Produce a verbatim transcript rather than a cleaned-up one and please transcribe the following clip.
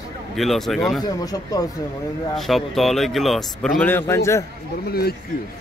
Gilos ekan. Gilosi ham, shaftolisi ham. Endi Shaftoli gilos. bir million qancha? bir million ikki yuz.